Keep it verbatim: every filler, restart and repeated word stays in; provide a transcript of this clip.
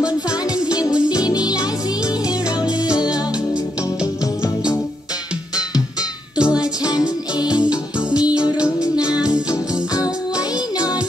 บนฟ้านั้นเพียงอุ่นดีมีหลายสีให้เราเลือก ตัวฉันเองมีรุ้งงามเอาไว้นอน